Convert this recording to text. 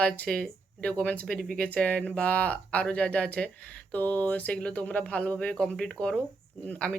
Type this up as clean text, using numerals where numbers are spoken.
আছে, documents verification বা আরও যা যা আছে, তো সেগুলো তোমরা ভালোভাবে কমপ্লিট করো। আমি।